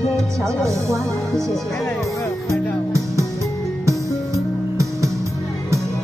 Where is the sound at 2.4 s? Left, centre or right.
Right.